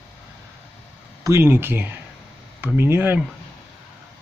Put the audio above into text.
Пыльники поменяем.